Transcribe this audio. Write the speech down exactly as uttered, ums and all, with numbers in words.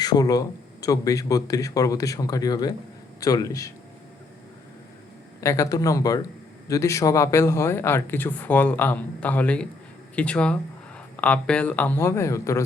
ষোলো, চব্বিশ, বত্রিশ, পরবর্তী সংখ্যাটি হবে চল্লিশ। একাত্তর নম্বর, যদি সব আপেল হয় আর কিছু ফল আম, তাহলে কিছু আপেল আম হবে? উত্তর।